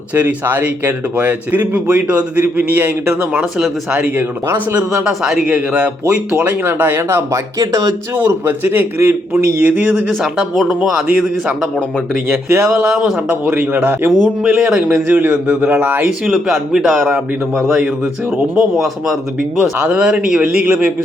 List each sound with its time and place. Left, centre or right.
0.1 s speech: right
4.8 s a man's voice: centre; by 7.4 s right
7.6 s speech: right
8.1 s a man's voice: right
9.3 s speech: right
10.5 s a man's voice: centre
10.8 s speech: centre
12.3 s a man's voice: right
13.2 s speech: right
14.4 s speech: centre
16.2 s a man's voice: centre